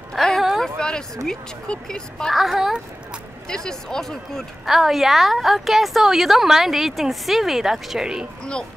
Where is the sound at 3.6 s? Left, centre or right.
Centre.